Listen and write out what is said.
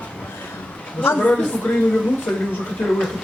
Вы собирались в Украину вернуться или уже хотели уехать?